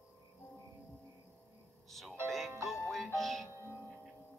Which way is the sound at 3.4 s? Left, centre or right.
Left.